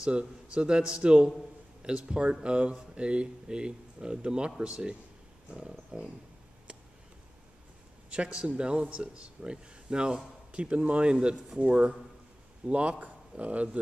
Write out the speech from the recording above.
So that's still as part of a democracy. Checks and balances, right? Now, keep in mind that for Locke,